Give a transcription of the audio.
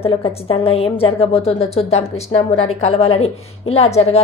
ఖచ్చితంగా ఏం జరగబోతుందో చూద్దాం. కృష్ణ మురారి కలవాలని ఇలా జరగాలి.